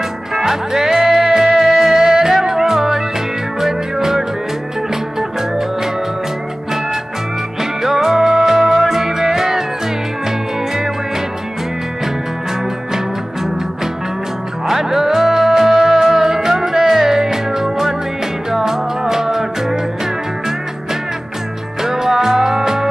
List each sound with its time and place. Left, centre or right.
0.3 s music: centre
7.8 s music: centre
14.7 s music: centre
21.8 s music: centre